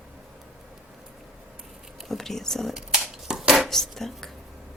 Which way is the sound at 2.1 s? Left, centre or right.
Centre.